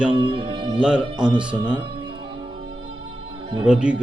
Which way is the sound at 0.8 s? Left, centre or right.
Centre.